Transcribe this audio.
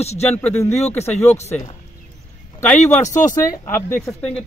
कुछ जनप्रतिनिधियों के सहयोग से कई वर्षों से आप देख सकते हैं कि।